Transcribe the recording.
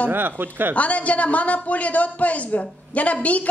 Да, хоть как. Анан жана монополия деп атпайбызбы, жана.